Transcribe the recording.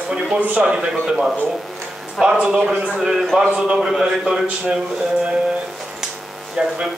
Nie poruszali tego tematu. Bardzo dobrym merytorycznym jakby.